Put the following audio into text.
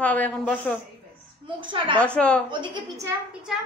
হবে এখন, বসো। মুখ সরা। বসো। ওদিকে পিছা পিছা।